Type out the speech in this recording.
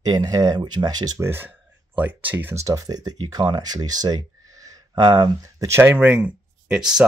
in here, which meshes with like teeth and stuff that you can't actually see. The chainring itself.